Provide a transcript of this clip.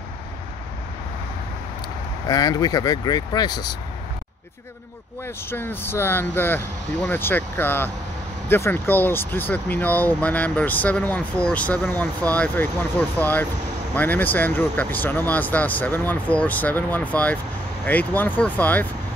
And we have a great prices. If you have any more questions and you want to check different colors, please let me know. My number is 714-715-8145. My name is Andrew, Capistrano Mazda, 714-715-8145.